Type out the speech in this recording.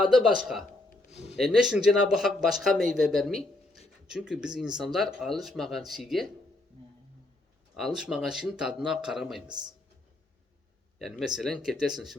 Tadı başqa. E ne içün Cenab-ı Haq başqa meyve bermey? Çünki biz insanlar alışmağan şeyge, alışmağan şeyniñ tadına qaramaymız. Yani, meselen, ketesiñ.